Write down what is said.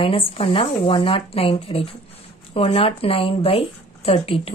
Minus பண்ணால் 109 கிடைக்கும். 109 by 32.